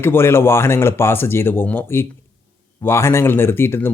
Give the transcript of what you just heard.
പോലെയുള്ള വാഹനങ്ങൾ പാസ് ചെയ്ത് പോകുമ്പോൾ ഈ വാഹനങ്ങൾ നിർത്തിയിട്ടതിന്.